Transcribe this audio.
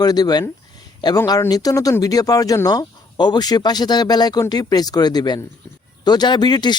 করে দিবেন এবং আরও নিত্য নতুন ভিডিও পাওয়ার জন্য অবশ্যই পাশে থাকা বেল আইকনটি প্রেস করে দিবেন। তো যারা ভিডিওটি